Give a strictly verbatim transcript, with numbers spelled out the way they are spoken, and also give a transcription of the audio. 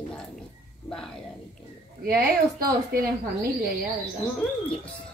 Vaya, dije yo. Y a ellos todos tienen familia ya, ¿verdad? Mm, Dios.